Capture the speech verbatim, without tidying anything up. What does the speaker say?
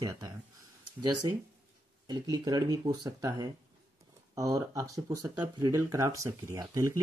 आता है। जैसे एल्किलीकरण भी पूछ सकता है और आपसे पूछ सकता है फ्रीडल क्राफ्ट्स अभिक्रिया। तो।